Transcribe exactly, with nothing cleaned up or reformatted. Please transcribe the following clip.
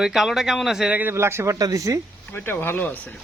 ওই কালোটা কেমন আছে? এর আগে যে ব্ল্যাক শেপারটা দিছি। ওইটা ভালো আছে।